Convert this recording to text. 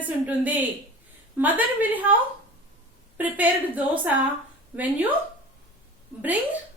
ఉంటుంది. Mother will have prepared dosa when you bring.